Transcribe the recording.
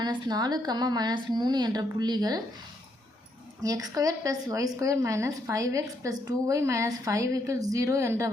-4, -3 என்ற புள்ளிகள் x square plus y square minus 5x plus 2y minus 5 equal 0 என்ற.